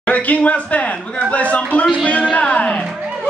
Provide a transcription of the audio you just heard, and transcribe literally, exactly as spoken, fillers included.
We're the King West Band. We're gonna play some blues for you tonight.